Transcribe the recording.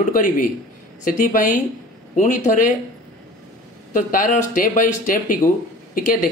କରିବି, ସେଥିପାଇଁ ପୁଣି ଥରେ ତ ତାର ଷ୍ଟେପ୍ ବାଇ ଷ୍ଟେପ୍ଟିକୁ ଟିକେ।